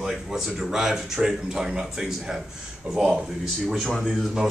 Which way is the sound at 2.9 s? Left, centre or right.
Right.